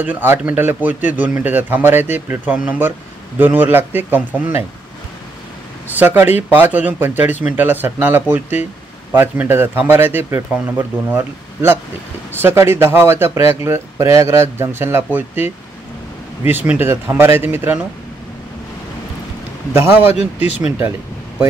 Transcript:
वाजून 8 मिनिटाला पोहोचते, 2 मिनिटाचा थांबा राहते. प्लॅटफॉर्म नंबर 2वर लागते, कन्फर्म नाही. सकाळी 5 वाजून 45 मिनिटाला सटनाला पोहोचते, 5 मिनिटाचा थांबा राहते, प्लॅटफॉर्म नंबर 2वर लागते. सकाळी 10 वाजता प्रयागराज जंक्शनला पोहोचते, 20 मिनिटाचा थांबा राहते मित्रांनो. 10 वाजून 30 मिनिटाले.